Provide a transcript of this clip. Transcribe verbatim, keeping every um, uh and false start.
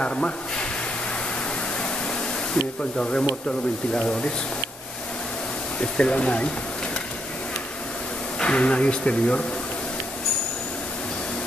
Alarma. Tiene control remoto de los ventiladores. Este es la N A I. La N A I exterior.